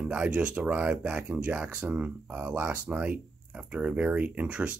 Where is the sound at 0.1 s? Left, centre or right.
Right.